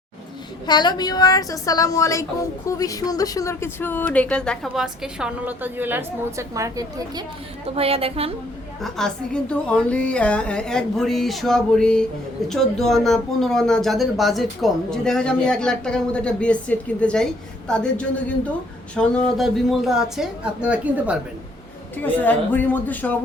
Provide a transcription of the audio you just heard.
Hello viewers, আসসালামু আলাইকুম। খুবই সুন্দর সুন্দর কিছু নেকলেস দেখাবো আজকে স্বর্ণলতা জুয়েলার্স মৌচাক মার্কেট থেকে। তো ভাইয়া দেখান। আজকে কিন্তু অনলি 1 ভরি, 1.25 ভরি, 14 আনা, 15 আনা, যাদের বাজেট কম, যে দেখা যায় আমি 1 লাখ টাকার মধ্যে একটা বিয়ের সেট কিনতে চাই, তাদের জন্য কিন্তু স্বর্ণলতার বিমলদা আছে, আপনারা কিনতে পারবেন। ঠিক আছে, 1 ভরির মধ্যে 1.25।